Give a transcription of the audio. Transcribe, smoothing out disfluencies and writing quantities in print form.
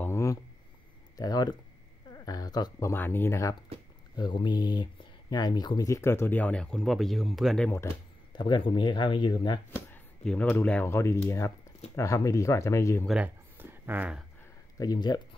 แต่ถ้าก็ประมาณนี้นะครับ เออคุณมีง่ายมีคุณมี trigger ตัวเดียวเนี่ย คุณก็ไปยืมเพื่อนได้หมดอะถ้าเพื่อนคุณมีให้เขาให้ยืมนะ ยืมแล้วก็ดูแลของเขาดีๆนะครับ ถ้าทำไม่ดีก็อาจจะไม่ยืมก็ได้ ก็ยืมใช้